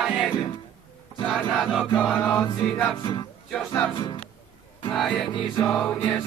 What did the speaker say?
Niebie. Czarna dookoła noc i naprzód, wciąż naprzód. Najemni żołnierze.